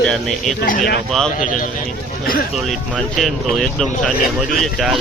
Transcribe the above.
1001 રૂપિયાનો ભાવ છે. સોલિડ માલ છે તો એકદમ સાનિયા મજૂર છે. ચાર.